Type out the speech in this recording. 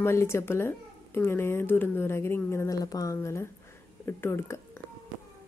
മല്ലിച്ചപ്പിൽ ഇങ്ങനെ ദൂരം ദൂരാക്കി ഇങ്ങനെ നല്ല പാങ്ങനെ ഇട്ട് കൊടുക്കുക.